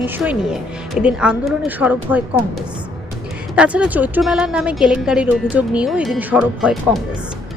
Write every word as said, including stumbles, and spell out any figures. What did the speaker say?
বিষয় নিয়ে এদিন আন্দোলনে সরব হয় কংগ্রেস। তাছাড়া চৈত্র মেলার নামে কেলেঙ্কারির অভিযোগ নিয়েও এদিন সরব হয় কংগ্রেস।